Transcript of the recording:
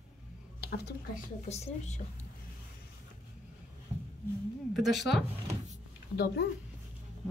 А потом красиво поставим все. Подошло? Удобно?